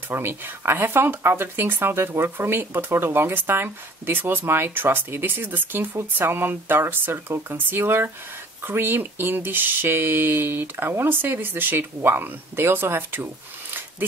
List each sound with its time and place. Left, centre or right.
0.1 s speech: right